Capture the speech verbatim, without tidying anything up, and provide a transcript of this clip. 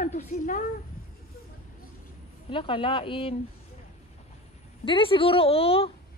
Ito sila. Wala kalain. Dili siguro oh.